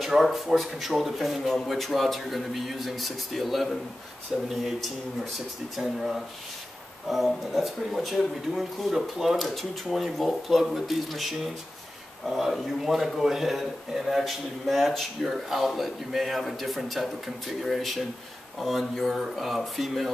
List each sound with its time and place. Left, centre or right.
0.0 s a man's voice: centre
5.8 s a man's voice: centre
7.2 s a man's voice: centre